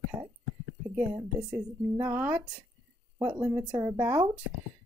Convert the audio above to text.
Okay, again, this is not what limits are about.